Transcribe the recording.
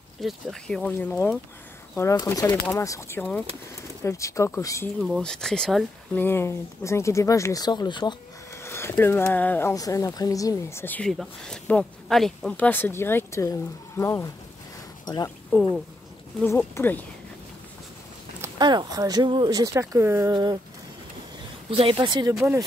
J'espère qu'ils reviendront. Voilà, comme ça les Brahmas sortiront. Le petit coq aussi. Bon, c'est très sale, mais vous inquiétez pas, je les sors le soir. En fin d'après-midi, mais ça suffit pas. Bon, allez, on passe directement, voilà, au nouveau poulailler. Alors, j'espère que vous avez passé de bonnes